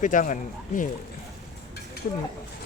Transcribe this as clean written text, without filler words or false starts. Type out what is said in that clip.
คือจังอันนี่ คุณ